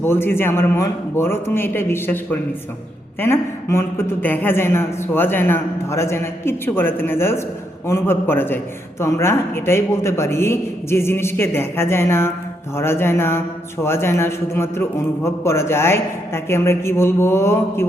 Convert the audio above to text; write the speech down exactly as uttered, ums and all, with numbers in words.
বলছি যে আমার মন বড়, তুমি এটা বিশ্বাস করে নিছো, তাই না? মনকে তো দেখা যায় না, ছোঁয়া যায় না, ধরা যায় না, কিচ্ছু করা যায় না, জাস্ট অনুভব করা যায়। তো আমরা এটাই বলতে পারি, যে জিনিসকে দেখা যায় না, ধরা যায় না, ছোঁয়া যায় না, শুধুমাত্র অনুভব করা যায়, তাকে আমরা কি বলবো? কি?